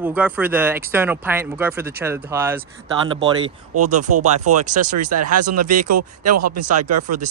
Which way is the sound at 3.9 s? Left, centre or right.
Right.